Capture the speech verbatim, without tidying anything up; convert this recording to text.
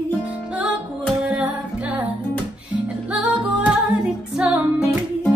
Look what I've got, and look what he taught me.